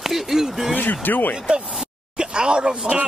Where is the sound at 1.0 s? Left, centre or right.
Left.